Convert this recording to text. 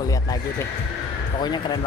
Lihat lagi deh. Pokoknya keren.